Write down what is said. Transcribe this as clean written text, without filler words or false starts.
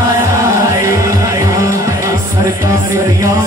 आया। सरकार दियां।